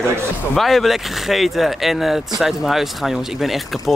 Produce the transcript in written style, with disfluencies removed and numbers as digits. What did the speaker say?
Wij hebben lekker gegeten en het is tijd om naar huis te gaan, jongens. Ik ben echt kapot.